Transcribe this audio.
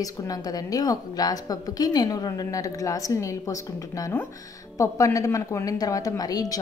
తీసుకున్నాం కదండి, ఒక గ్లాస్ పప్పుకి నేను 2.5 గ్లాసులు నీళ్ళు పోసుకుంటున్నాను. పప్పు అన్నది మనకు వండిన తర్వాత మరీ